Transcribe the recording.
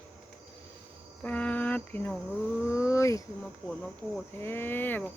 ป้าดพี่น้องเอ้ยคือมาโผดมาโพดแท้บอก